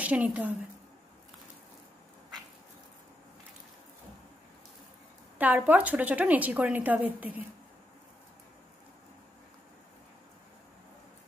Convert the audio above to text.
নিতে হবে। তারপর ছোট ছোট নেচি করে নিতে হবে এর থেকে।